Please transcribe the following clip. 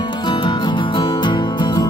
(no speech)